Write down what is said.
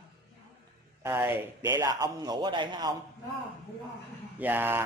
Đây, vậy là ông ngủ ở đây hả ông? Dạ.